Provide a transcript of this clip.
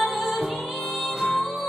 日の。